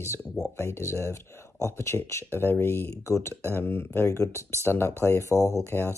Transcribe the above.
Is what they deserved. Opacic, a very good standout player for Hull KR.